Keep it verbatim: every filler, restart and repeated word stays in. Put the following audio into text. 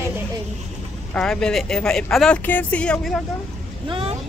I belly ever. Are that K F C here with a go? No.